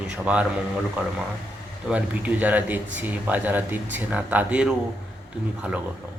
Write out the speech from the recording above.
সবার মঙ্গল করো মা। তোমার ভিডিও যারা দেখছে বা যারা দেখছে না তাদেরও তুমি ভালো করো।